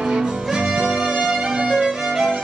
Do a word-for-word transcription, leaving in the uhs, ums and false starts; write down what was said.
(no speech)